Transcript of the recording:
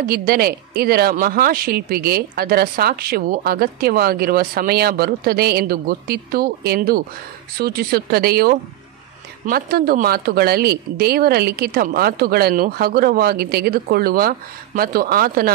ಹಾಗಿದ್ದರೆ ಇದರ ಮಹಾಶಿಲ್ಪಿಗೆ ಅದರ ಸಾಕ್ಷ್ಯವು ಅಗತ್ಯವಾಗಿರುವ ಸಮಯ ಬರುತ್ತದೆ ಎಂದು ಗೊತ್ತಿತ್ತು ಎಂದು ಸೂಚಿಸುತ್ತದೆಯೋ? ಮತ್ತೊಂದು ಮಾತುಗಳಲ್ಲಿ, ದೇವರ ಲಿಖಿತ ಮಾತುಗಳನ್ನು ಹಗುರವಾಗಿ ತೆಗೆದುಕೊಳ್ಳುವ ಮತ್ತು ಆತನ